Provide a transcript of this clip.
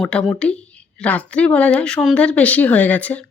মোটামুটি রাত্রি বলা যায়, সন্ধ্যের বেশি হয়ে গেছে।